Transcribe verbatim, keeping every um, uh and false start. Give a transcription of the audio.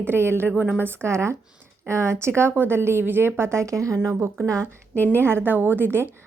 ಸ್ನೇಹಿತರೆ, ಎಲ್ರಿಗೂ ನಮಸ್ಕಾರ. ಚಿಕಾಗೋದಲ್ಲಿ ವಿಜಯ ಪತಾಕೆ ಅನ್ನೋ ಬುಕ್ನ ನಿನ್ನೆ ಅರ್ಧ ಓದಿದೆ.